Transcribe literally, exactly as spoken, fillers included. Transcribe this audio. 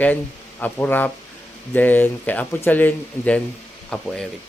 Ken, Apo Rap, then kay Apo Chalyn, and then Apo Eric.